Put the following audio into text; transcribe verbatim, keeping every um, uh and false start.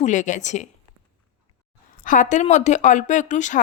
ফুলে গেছে। হাতের মধ্যে অল্প একটু।